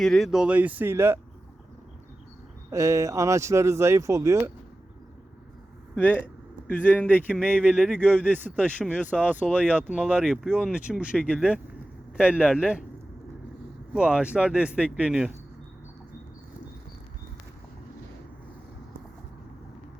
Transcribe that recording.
İri, dolayısıyla anaçları zayıf oluyor ve üzerindeki meyveleri gövdesi taşımıyor. Sağa sola yatmalar yapıyor. Onun için bu şekilde tellerle bu ağaçlar destekleniyor.